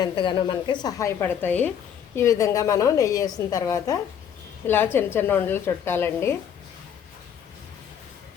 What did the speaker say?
ఎంతగానో మనకి సహాయపడతాయి. ఈ విధంగా మనం నెయ్యి వేసిన తర్వాత ఇలా చిన్న చిన్న ఉండలు చుట్టాలండి.